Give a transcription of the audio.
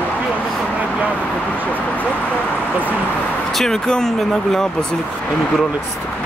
Отиваме към най-голямата католическа църква, базилика. Тичаме към една голяма базилика. Еми го Ролекс тук.